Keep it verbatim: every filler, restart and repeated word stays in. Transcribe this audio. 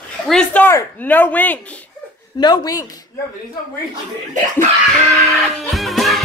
Restart! No wink! No wink. Yeah, but he's not winking.